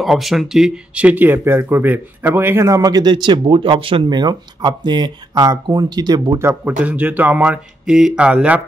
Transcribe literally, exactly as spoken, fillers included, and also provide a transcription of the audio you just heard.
অপশনটি সেটি অ্যাপিয়ার করবে এবং এখানে আমাকে দেখছে বুট অপশন মেনু, আপনি কোনটিতে বুট আপ করতেছেন। যেহেতু আমার এই ল্যাপটপ।